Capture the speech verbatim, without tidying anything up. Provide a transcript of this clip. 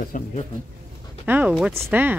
Something different. Oh, what's that?